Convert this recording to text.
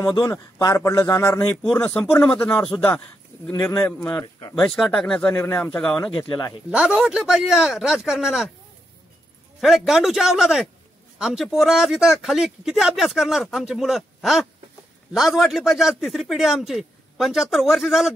मधून पार पडलं जाणार नाही. संपूर्ण मतदानावर सुद्धा निर्णय बहिष्कार टाकण्याचा निर्णय आमच्या गावानं घेतलेला आहे. लाज वाटलं पाहिजे या राजकारणाला. सगळे गांडूची अवलाद आहे. आमचे पोरं आज इथं खाली किती अभ्यास करणार आमचे मुलं? हा, लाज वाटली पाहिजे. आज तिसरी पिढी आमची, 75 वर्ष झालं.